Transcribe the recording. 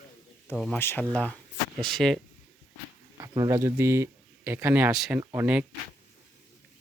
তো মাশাআল্লাহ, এসে আপনারা যদি এখানে আসেন অনেক।